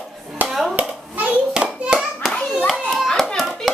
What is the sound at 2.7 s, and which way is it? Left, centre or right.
Children playing, centre.